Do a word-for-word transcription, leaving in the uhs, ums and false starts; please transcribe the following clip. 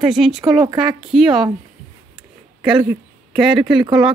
A gente colocar aqui, ó. Quero que, quero que ele coloque.